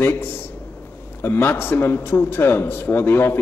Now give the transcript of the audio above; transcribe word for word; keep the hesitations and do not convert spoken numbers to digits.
Six, a maximum two terms for the office.